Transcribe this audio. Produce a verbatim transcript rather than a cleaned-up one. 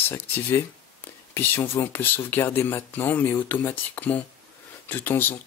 S'activer. Puis si on veut, on peut sauvegarder maintenant, mais automatiquement, de temps en